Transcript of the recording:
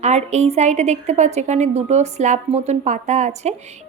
আর এই সাইডে দেখতে পাচ্ছ এখানে দুটো স্ল্যাব মতন পাতা আছে।